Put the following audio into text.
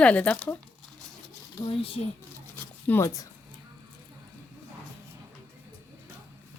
झाले दाखव. 200. मोज.